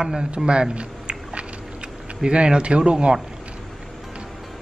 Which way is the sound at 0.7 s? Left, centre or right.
Right.